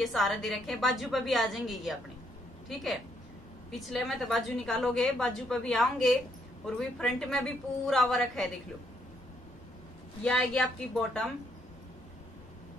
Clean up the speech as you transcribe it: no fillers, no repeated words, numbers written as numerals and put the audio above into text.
ये सारे दे रखे हैं, बाजू पर भी आ जाएंगे ये अपने, ठीक है। पिछले में तो बाजू निकालोगे, बाजू पर भी आओगे, और भी फ्रंट में भी पूरा वर्क है, देख लो। ये आएगी आपकी बॉटम।